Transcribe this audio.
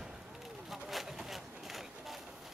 I can't believe anything else is going to tweet.